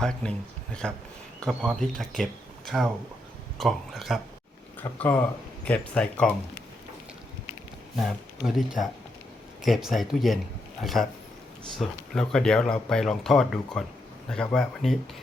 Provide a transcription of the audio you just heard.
พักหนึ่งนะครับ ก็พร้อมที่จะเก็บเข้ากล่องแล้วครับ ครับก็เก็บใส่กล่อง นะเพื่อที่จะ เก็บใส่ตู้เย็นนะครับ แล้วก็เดี๋ยวเราไปลองทอดดูก่อนนะครับ ว่าวันนี้